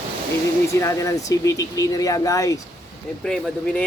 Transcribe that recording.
Lilinisin natin ang CVT cleaner yan guys. Siyempre, madumi na.